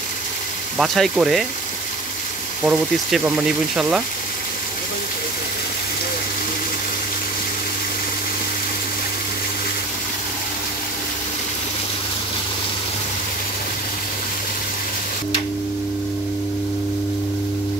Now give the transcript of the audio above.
বাছাই করে পরবর্তী স্টেপ আমরা নিব ইনশাল্লাহ।